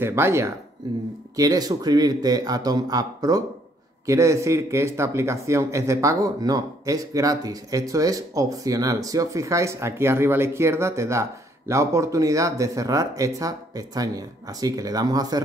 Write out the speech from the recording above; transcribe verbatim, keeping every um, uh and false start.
Vaya, ¿quieres suscribirte a TomApp Pro? ¿Quiere decir que esta aplicación es de pago? No, es gratis. Esto es opcional. Si os fijáis, aquí arriba a la izquierda te da la oportunidad de cerrar esta pestaña. Así que le damos a cerrar.